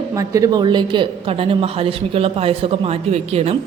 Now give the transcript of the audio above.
മറ്റൊരു ബൗളിലേക്ക് കണ്ണനും മഹാലക്ഷ്മിക്കുള്ള പായസമൊക്കെ മാറ്റി വെക്കുകയാണ്.